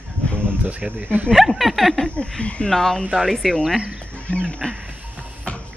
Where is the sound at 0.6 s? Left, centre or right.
Right.